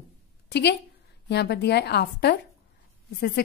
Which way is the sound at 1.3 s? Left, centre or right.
Left.